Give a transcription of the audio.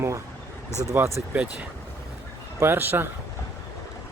За 25 перша.